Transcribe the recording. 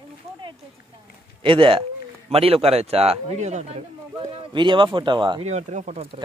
எது மடியில் உட்கார வச்சா? வீடியோ தான் எடுத்துருக்கேன். வீடியோவா போட்டோவா? வீடியோ எடுத்துருக்கேன், போட்டோ எடுத்துருக்கேன்.